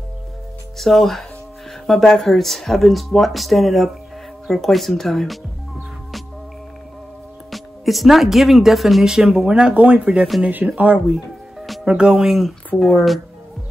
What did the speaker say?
So my back hurts. I've been standing up for quite some time. It's not giving definition, but we're not going for definition, are we? We're going for